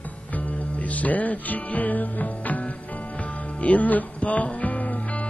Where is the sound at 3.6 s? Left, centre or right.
Left.